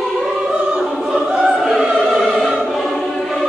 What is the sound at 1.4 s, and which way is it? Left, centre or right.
Opera, centre.